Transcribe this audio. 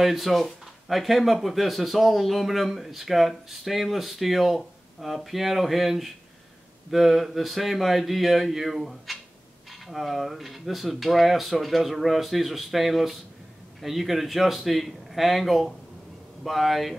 So I came up with this. It's all aluminum. It's got stainless steel piano hinge. The same idea. This is brass, so it doesn't rust. These are stainless, and you can adjust the angle by